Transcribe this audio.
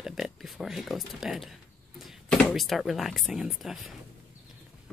A bit before he goes to bed, before we start relaxing and stuff.